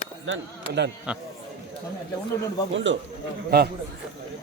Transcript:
Done. ఉండు.